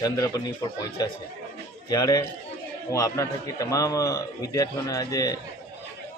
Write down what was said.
ચંદ્રપરની પર પહોંચ્યા છે, ત્યારે હું આપના થકી તમામ વિદ્યાર્થીઓને આજે.